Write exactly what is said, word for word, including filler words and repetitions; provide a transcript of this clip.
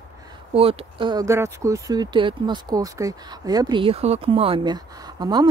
От э, городской суеты, от московской. А я приехала к маме. А мама